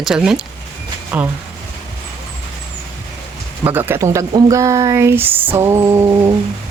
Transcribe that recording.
Gentlemen. Oh. Baga kay atong dagom, guys. So,